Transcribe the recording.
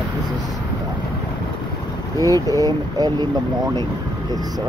This is 8 a.m. early in the morning. This